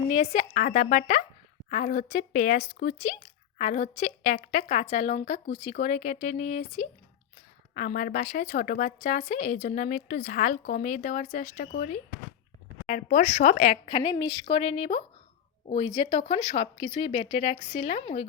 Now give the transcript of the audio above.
নিয়েছি আদা বাটা আর হচ্ছে পেঁয়াজ কুচি আর হচ্ছে একটা কাঁচা লঙ্কা কুচি করে কেটে নিয়েছি। আমার বাসায় ছোট বাচ্চা আছে, এই জন্য আমি একটু ঝাল কমিয়ে দেওয়ার চেষ্টা করি। এরপর সব একখানে মিশ করে নিব। ওই যে তখন সব কিছুই বেটে রাখছিলাম, ওই।